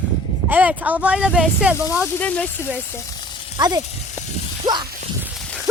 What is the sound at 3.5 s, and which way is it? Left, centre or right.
Speech, right.